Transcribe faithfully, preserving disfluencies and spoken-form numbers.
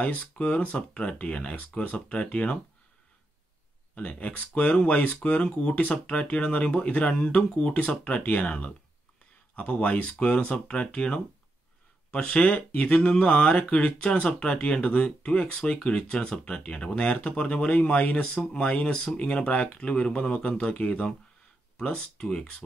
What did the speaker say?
Y സ്ക്വയറും subtract ചെയ്യണം. X square subtract ചെയ്യണം, അല്ലേ? എക്സ് സ്ക്വയറും വൈ സ്ക്വയറും കൂട്ടി സബ്ട്രാക്ട് ചെയ്യണം എന്ന് പറയുമ്പോൾ ഇത് രണ്ടും കൂട്ടി സബ്ട്രാക്ട് ചെയ്യാനാണുള്ളത്. അപ്പോൾ വൈ സ്ക്വയറും സബ്ട്രാക്ട് ചെയ്യണം. പക്ഷേ ഇതിൽ നിന്ന് ആരെ കിഴിച്ചാണ് സബ്ട്രാക്ട് ചെയ്യേണ്ടത്? To X Y കിഴിച്ചാണ് subtract ചെയ്യേണ്ടത്. അപ്പോൾ നേരത്തെ പറഞ്ഞ പോലെ ഈ മൈനസും മൈനസും ഇങ്ങനെ ബ്രാക്കറ്റിൽ വരുമ്പോൾ നമുക്ക് എന്തൊക്കെ എഴുതാം? Plus two X.